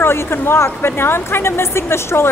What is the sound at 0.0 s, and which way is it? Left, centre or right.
Speech, left.